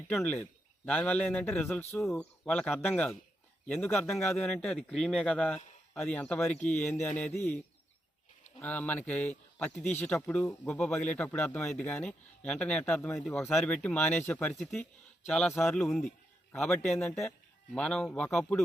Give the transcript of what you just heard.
ఉండలేదు. దానివల్ల ఏంటంటే రిజల్ట్స్ వాళ్ళకి అర్థం కాదు. ఎందుకు అర్థం కాదు అని అంటే అది క్రీమే కదా, అది ఎంతవరకు ఏంది అనేది మనకి పత్తి తీసేటప్పుడు గుబ్బ పగిలేటప్పుడు అర్థమైంది, కానీ వెంటనే ఎట్ట అర్థమైంది? ఒకసారి పెట్టి మానేసే పరిస్థితి చాలాసార్లు ఉంది. కాబట్టి ఏంటంటే మనం ఒకప్పుడు.